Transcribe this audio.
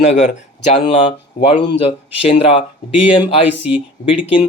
Nagar, Jalna, Walunj, Shendra, DMIC, Bidkin.